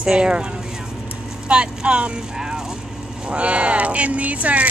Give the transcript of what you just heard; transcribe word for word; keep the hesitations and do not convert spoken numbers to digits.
There. But um, Wow. Wow. Yeah, and these are.